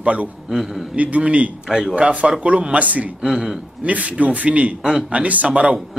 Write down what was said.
Balo ni dumuni, k'a farikolo masiri ni donfini ani samaraw.